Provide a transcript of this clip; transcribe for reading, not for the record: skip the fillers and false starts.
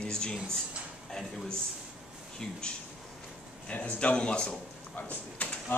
These jeans, and it was huge. And it has double muscle, obviously.